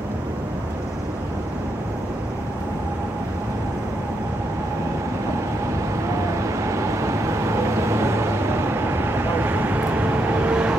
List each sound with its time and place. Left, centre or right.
6.0 s vehicle: right; by 10.8 s centre